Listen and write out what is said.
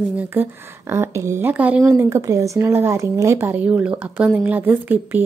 നിങ്ങൾക്ക് എല്ലാ കാര്യങ്ങളും നിങ്ങൾക്ക് പ്രയോജനമുള്ള കാര്യങ്ങളേ പറയുള്ളൂ. അപ്പോൾ നിങ്ങളത് സ്കിപ്പ്.